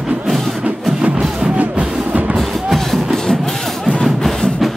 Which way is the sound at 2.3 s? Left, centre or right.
Centre.